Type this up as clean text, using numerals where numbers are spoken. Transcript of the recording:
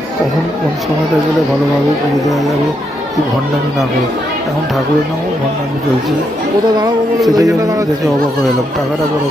কখন কোন সময়টা গেলে ভালোভাবে পুজো দেওয়া যাবে, কি ভণ্ডামি না করে। এখন ঠাকুরের নামও ভণ্ডামি চলছে, সেটাই আমি দেখে অবাক হয়ে গেলাম। টাকাটা বড়।